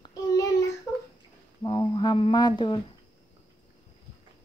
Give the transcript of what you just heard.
Muhammadur.